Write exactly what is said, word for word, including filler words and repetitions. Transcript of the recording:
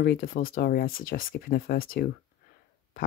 Read the full story, I suggest skipping the first two.